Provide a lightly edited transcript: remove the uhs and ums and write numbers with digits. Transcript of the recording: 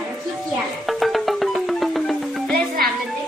ขี้เกียจ เล่นสนามเด็ก